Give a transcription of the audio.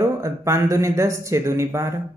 5 दूनी 10, 6 दूनी 12।